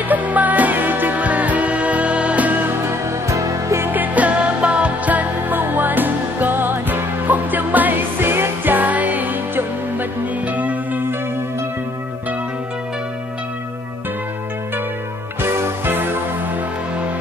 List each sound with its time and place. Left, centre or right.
0.1 s music: right
3.1 s music: right
3.8 s music: right
15.4 s music: right